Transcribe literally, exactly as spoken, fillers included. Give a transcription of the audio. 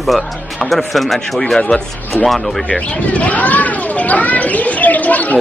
But I'm gonna film and show you guys what's going on over here.